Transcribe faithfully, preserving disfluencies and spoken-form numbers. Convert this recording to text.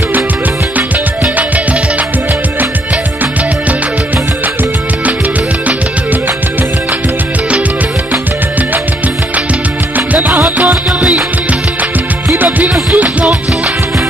لا معاها الدور قلبي ديما فينا السوفرونس.